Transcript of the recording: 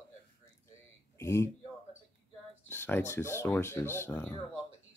He cites his sources.